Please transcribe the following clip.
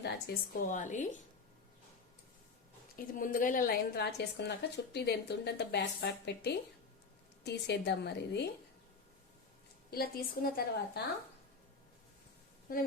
Draw చేసుకోవాలి. ఇది ముందుగా ఇలా లైన్ డ్రా చేసుకున్నాక చుట్టూ ఇది ఎంత ఉంటే అంత బ్యాక్ పార్ట్ పెట్టి తీసేద్దాం. మరి ఇది ఇలా తీసుకున్న తర్వాత మనం